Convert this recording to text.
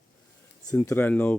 Центрального.